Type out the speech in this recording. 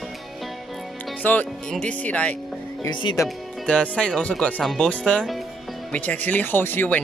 So in this seat, right, you see the side also got some bolster, which actually holds you when